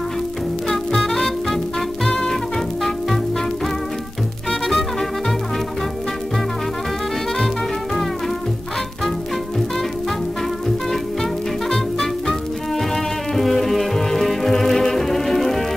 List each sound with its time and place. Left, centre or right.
0.7 s music: centre
7.4 s music: centre
11.7 s music: centre